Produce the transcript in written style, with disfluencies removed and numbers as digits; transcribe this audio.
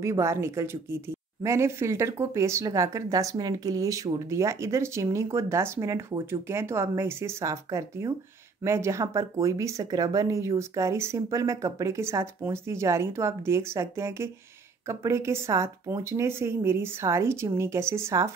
भी बाहर निकल चुकी थी। मैंने फ़िल्टर को पेस्ट लगाकर 10 मिनट के लिए छोड़ दिया। इधर चिमनी को 10 मिनट हो चुके हैं, तो अब मैं इसे साफ़ करती हूँ। मैं जहाँ पर कोई भी स्क्रबर नहीं यूज़ कर रही, सिंपल मैं कपड़े के साथ पोंछती जा रही हूँ। तो आप देख सकते हैं कि कपड़े के साथ पोंछने से ही मेरी सारी चिमनी कैसे साफ़।